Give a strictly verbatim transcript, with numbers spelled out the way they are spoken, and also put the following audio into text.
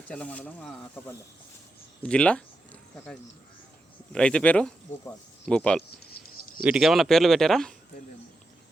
చల్ల మండలం, అక్కపల్లె. జిల్లా? ప్రకాశం. రైతు పేరు? భూపాల్. భూపాల్. వీటికి ఏమైనా పేర్లు పెట్టారా? పేర్లు.